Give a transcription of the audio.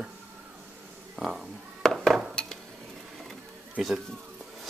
He said.